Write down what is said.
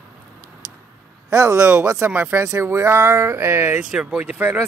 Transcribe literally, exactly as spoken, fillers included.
Hello, what's up, my friends? Here we are. Uh, it's your boy Jafet.